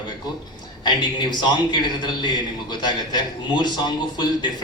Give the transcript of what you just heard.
ಬೇಕು. ಆ್ಯಂಡ್ ಈಗ ನೀವು ಸಾಂಗ್ ಕೇಳಿರೋದ್ರಲ್ಲಿ ನಿಮಗೆ ಗೊತ್ತಾಗುತ್ತೆ, ಮೂರು song full different.